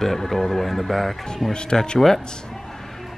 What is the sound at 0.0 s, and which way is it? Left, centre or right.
Speech, centre.